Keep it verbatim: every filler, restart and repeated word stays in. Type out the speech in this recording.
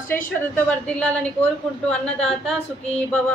అష్టైశ్వర్యాలతో వర్ధిల్లాలని కోరుకుంటూ అన్నదాత సుఖీ భవ.